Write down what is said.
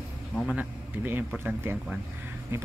Mao man na, dili importante ang kuan.